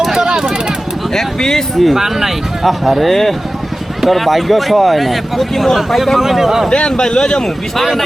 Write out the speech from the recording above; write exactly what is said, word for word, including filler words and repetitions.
এক পিস। কি? পান নাই। আহারে, তোর ভাগ্য সহায় না। দেন ভাই, লয়ে যাবো বিশ টাকা।